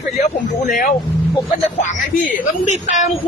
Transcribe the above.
ไฟเลี้ยวผมรู้แล้ว ผมก็จะขวางให้พี่ แล้วมึงบีบแตรมึง